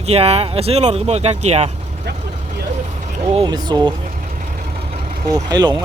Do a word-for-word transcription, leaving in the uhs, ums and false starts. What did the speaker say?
เกียร์ซื้อรถก็บอกจักเกียร์ โอ้มิตซู โอ้ไอหลง。